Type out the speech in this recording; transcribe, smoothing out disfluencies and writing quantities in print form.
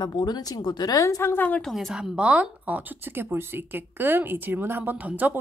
모르는 친구들은 상상을 통해서 한번 추측해 볼 수 있게끔 이 질문을 한번 던져보도록.